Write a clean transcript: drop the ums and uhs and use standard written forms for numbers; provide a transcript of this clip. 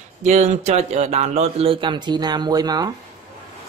យើងចុច download ទៅលើកម្មវិធីណាមួយមក។